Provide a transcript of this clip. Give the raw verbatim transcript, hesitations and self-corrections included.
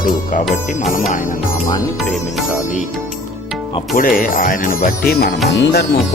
కాబట్టి మనము ఆయన నామాన్ని ప్రేమించాలి. అప్పుడే ఆయనను బట్టి మనమందరము.